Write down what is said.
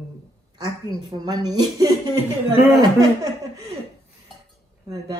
Asking for money like that. Like that.